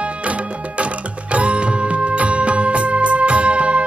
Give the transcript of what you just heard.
(no speech)